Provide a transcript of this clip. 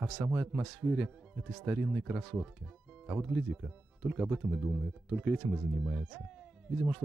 А в самой атмосфере этой старинной красотки. А вот гляди-ка, только об этом и думает, только этим и занимается. Видимо, что